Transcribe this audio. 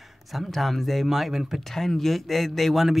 Sometimes they might even pretend they want to be.